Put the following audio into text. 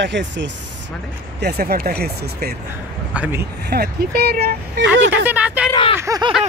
Jesús. ¿Mande? Te hace falta Jesús, perra. ¿A mí? A ti, perra. ¡A ti te hace más, perra!